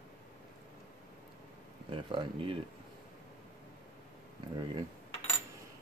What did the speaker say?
If I can get it. There we go.